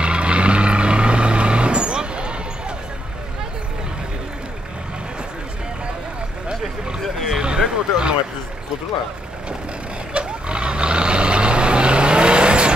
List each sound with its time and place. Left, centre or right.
0.0 s vehicle: right
7.3 s a sound: right
10.1 s vehicle: right